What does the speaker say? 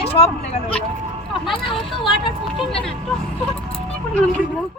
সব ভুলে গেল। না না, ও তো ওয়াটার প্রুফ না।